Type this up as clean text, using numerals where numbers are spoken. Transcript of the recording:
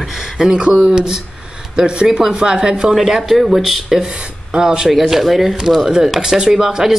And includes their 3.5 headphone adapter, which if I'll show you guys that later. Well, the accessory box, I just